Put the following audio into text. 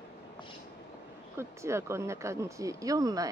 こっちはこんな感じ。4枚。